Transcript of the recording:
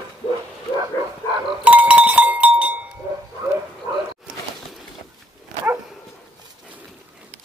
(no speech)